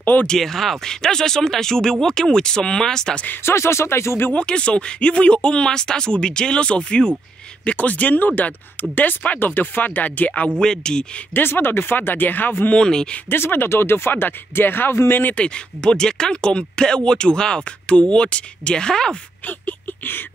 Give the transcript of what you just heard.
All they have. That's why sometimes you'll be working with some masters. So sometimes you'll be working some, even your own masters will be jealous of you. Because they know that despite of the fact that they are worthy, despite of the fact that they have money, despite of the fact that they have many things, but they can't compare what you have to what they have.